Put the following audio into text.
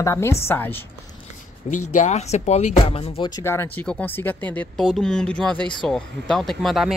Mandar mensagem. Ligar, você pode ligar, mas não vou te garantir que eu consiga atender todo mundo de uma vez só. Então tem que mandar mensagem.